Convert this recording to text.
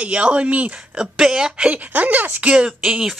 I mean, a bear. Hey, I'm not scared of anything.